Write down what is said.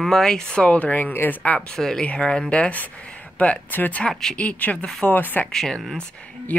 My soldering is absolutely horrendous, but to attach each of the four sections, you